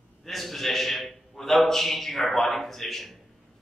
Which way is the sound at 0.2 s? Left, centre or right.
Centre.